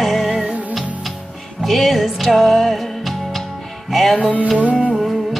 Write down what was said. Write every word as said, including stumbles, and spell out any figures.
Is dark and the moon.